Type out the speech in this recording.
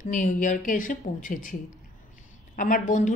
New ইয়র্কে এসে পৌঁছেছি। আমার বন্ধু।